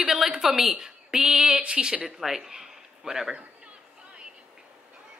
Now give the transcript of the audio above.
You been looking for me, bitch. He should have, like, whatever.